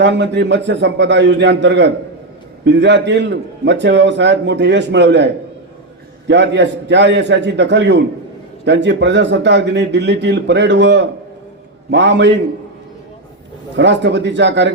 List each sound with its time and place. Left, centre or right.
0.0 s a man's voice: right
13.7 s a man's voice: right